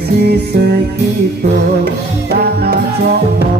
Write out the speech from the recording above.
Sisih kidul tanah Jawa.